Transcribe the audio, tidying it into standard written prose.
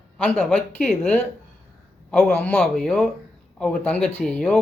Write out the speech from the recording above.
அந்த வக்கீல் அவங்க அம்மாவையோ அவங்க தங்கச்சியையோ.